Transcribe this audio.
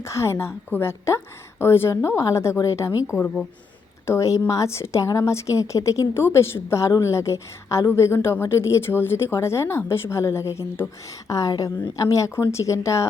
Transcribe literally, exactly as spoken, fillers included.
খায় না খুব একটা, ওই জন্য আলাদা করে এটা আমি করব। তো এই মাছ, ট্যাংরা মাছ খেতে কিন্তু বেশ দারুণ লাগে। আলু, বেগুন, টমেটো দিয়ে ঝোল যদি করা যায় না, বেশ ভালো লাগে কিন্তু। আর আমি এখন চিকেনটা।